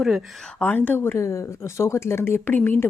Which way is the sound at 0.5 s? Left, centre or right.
Left.